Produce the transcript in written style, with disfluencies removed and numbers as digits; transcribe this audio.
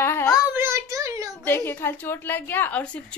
है। देखिए खाली चोट लग गया और सिर्फ।